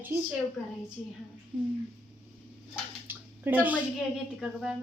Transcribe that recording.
शेव करायची हा. चम्मच घेते का गं बाय?